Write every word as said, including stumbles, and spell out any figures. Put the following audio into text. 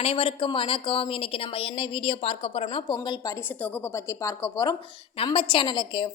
அனைவருக்கும் வணக்கம். இன்றைக்கி நம்ம என்ன வீடியோ பார்க்க போகிறோம்னா, பொங்கல் பரிசு தொகுப்பை பற்றி பார்க்க போகிறோம். நம்ம சேனலுக்கு.